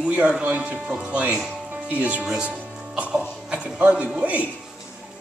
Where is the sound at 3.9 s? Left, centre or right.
Right.